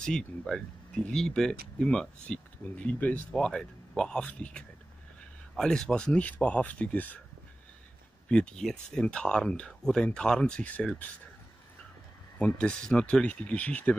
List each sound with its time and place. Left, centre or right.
0.0 s speech: centre
3.3 s speech: centre
8.3 s speech: centre
10.6 s speech: left
12.4 s speech: centre